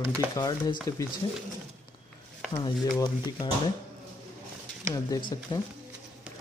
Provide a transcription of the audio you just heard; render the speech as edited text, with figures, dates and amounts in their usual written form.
Warranty card है इसके पीछे। हाँ, ये वारंटी कार्ड है, आप देख सकते हैं।